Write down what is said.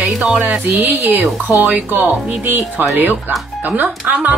幾多呢？只要蓋過呢啲材料，嗱咁啦，啱啱。